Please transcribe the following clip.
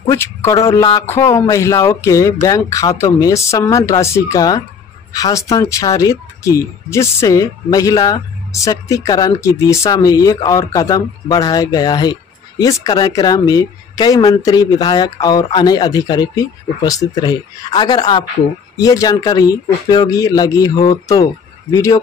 कुछ करोड़ लाखों महिलाओं के बैंक खातों में सम्मान राशि का हस्तांतरित की, जिससे महिला सशक्तिकरण की दिशा में एक और कदम बढ़ाया गया है। इस कार्यक्रम में कई मंत्री, विधायक और अन्य अधिकारी भी उपस्थित रहे। अगर आपको ये जानकारी उपयोगी लगी हो तो वीडियो।